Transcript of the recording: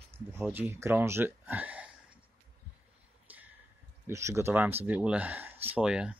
Wychodzi, krąży. Już przygotowałem sobie ule swoje.